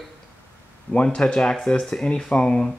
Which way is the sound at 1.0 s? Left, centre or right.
Centre.